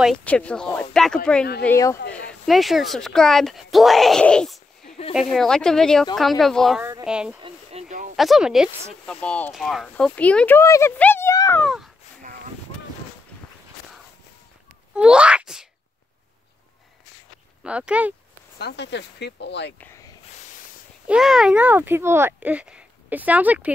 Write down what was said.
Chips Ahoy, back up brand new video. Make sure to subscribe, please. Make sure to like the video, comment down below, and that's all my dudes. Hit the ball hard. Hope you enjoy the video. What? Okay. Sounds like there's people like. Yeah, I know. People. It sounds like people.